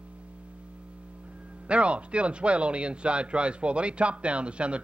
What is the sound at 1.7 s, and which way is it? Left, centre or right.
Speech, right.